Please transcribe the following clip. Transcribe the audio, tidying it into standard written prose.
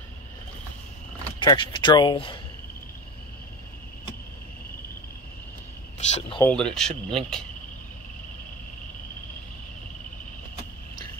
Traction control. Sit and hold it, it should blink.